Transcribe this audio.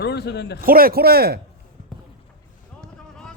바로 올렸어야 되는데. 코레 코레.